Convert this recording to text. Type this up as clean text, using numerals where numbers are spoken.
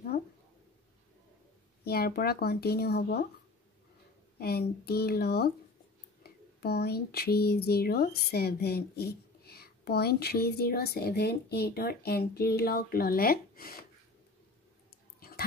ইয়াৰ পৰা কণ্টিনিউ হ'ব anti log 0.3078। 0.3078ৰ anti log ল'লে।